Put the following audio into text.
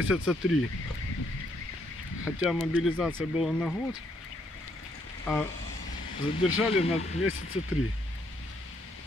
Месяца 3. Хотя мобилизация была на год, а задержали на месяца 3.